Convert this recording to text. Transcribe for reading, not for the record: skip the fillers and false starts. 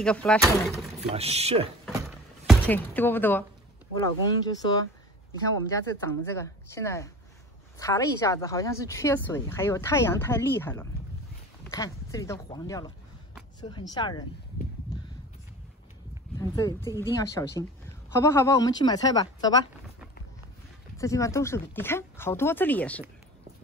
一个 Flasche 呢？ Flasche。对，多不多？我老公就说，你看我们家这长的这个，现在查了一下子，好像是缺水，还有太阳太厉害了。看这里都黄掉了，这个很吓人。看这一定要小心。好吧，好吧，我们去买菜吧，走吧。这地方都是，你看好多，这里也是。